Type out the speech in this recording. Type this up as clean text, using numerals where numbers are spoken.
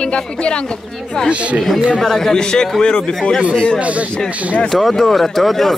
Kugira ngo byivange. We shake well before use. Todora, todora.